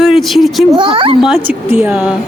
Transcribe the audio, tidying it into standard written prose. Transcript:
Böyle çirkin bir kaplumbağa çıktı ya.